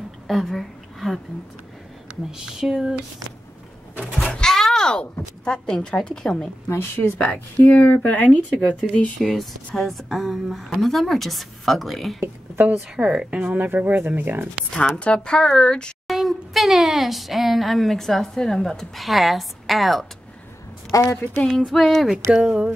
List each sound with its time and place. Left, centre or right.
0.3 s a woman's voice: centre
2.3 s a sound: centre
3.9 s goat: centre
4.3 s speech: centre
6.7 s speech: left
7.6 s speech: left
9.2 s speech: centre
12.9 s a sound: centre
13.3 s speech: right
15.0 s speech: centre
16.1 s speech: centre
20.9 s a woman's voice: left
21.5 s speech: centre
22.3 s a sound: centre